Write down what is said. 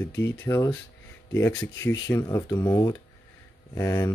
The details, the execution of the mold, and